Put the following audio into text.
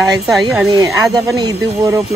लागेको छ है। अनि आज पनि यी दुबो रोप्नु।